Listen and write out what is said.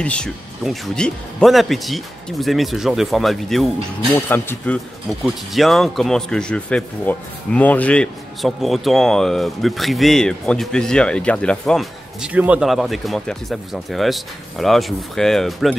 Délicieux. Donc je vous dis bon appétit. Si vous aimez ce genre de format vidéo où je vous montre un petit peu mon quotidien, comment est-ce que je fais pour manger sans pour autant me priver, prendre du plaisir et garder la forme, dites-le moi dans la barre des commentaires si ça vous intéresse. Voilà, je vous ferai plein de